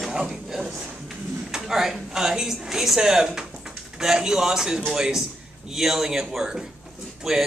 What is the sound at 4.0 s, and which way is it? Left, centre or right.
Speech, centre.